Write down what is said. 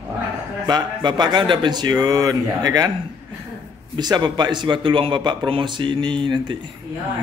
Pak, Bapak kan udah pensiun, ya kan? Bisa Bapak isi waktu luang Bapak promosi ini nanti. Iya.